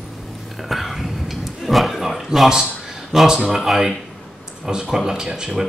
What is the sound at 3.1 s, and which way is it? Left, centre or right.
Speech, centre.